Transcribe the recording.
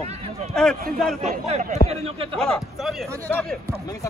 Voilà.